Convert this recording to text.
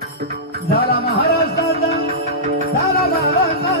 झाला महाराष्ट्राचा, झाला महाराष्ट्राचा.